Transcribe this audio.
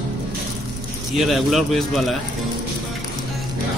ये regular base वाला है।